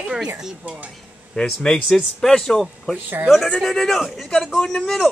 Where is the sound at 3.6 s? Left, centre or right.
Centre.